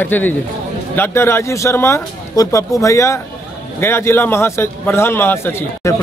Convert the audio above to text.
Doctor Rajiv Sharma और पप्पू भैया, गया जिला प्रधान महासचिव।